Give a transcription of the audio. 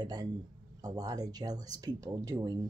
Have been a lot of jealous people doing.